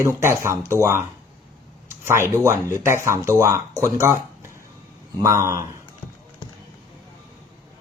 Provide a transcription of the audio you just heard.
นุกแตกสามตัว ฝ่ายด่วนหรือแตกสามตัว คนก็ มา